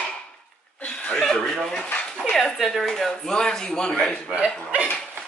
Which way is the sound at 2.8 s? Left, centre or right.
Centre.